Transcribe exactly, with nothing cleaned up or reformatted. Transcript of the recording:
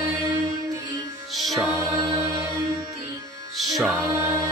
Shanti, Shanti.